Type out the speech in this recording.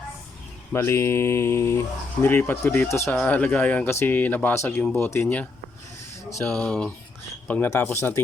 Bali, nilipat ko dito sa lagayan kasi nabasag yung bote niya. So, pag natapos natin.